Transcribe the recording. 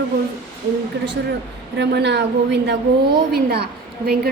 Venkateshwara Ramana Govinda Govinda.